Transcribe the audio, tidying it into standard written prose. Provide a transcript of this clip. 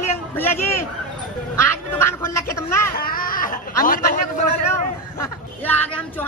भैया जी आज भी दुकान खोल रखी तुमने, अमीर बनने को सोच रहे हो? ये आगे हम।